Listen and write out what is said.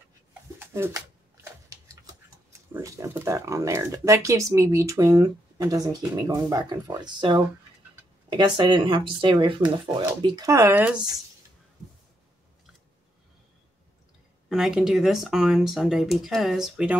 Oop. We're just going to put that on there. That keeps me between and doesn't keep me going back and forth. So I guess I didn't have to stay away from the foil because, and I can do this on Sunday because we don't.